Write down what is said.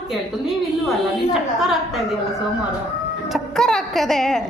ಕೇಳ್ತು, ನೀವು ಇಲ್ವಲ್ಲ, ನೀವು ಚಕ್ಕರ್ ಆಗ್ತಾ ಇದೆಯಲ್ಲ ಸೋಮವಾರ. ಚಕ್ಕರ್ ಹಾಕದೆ.